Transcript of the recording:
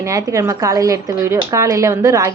ஞாயிற்றுக்கிழமை காலையில் எடுத்த வீடியோ. காலையில் வந்து ராகி.